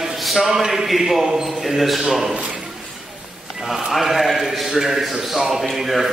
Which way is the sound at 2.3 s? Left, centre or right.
Right.